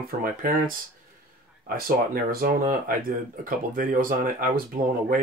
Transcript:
For my parents. I saw it in Arizona. I did a couple of videos on it. I was blown away.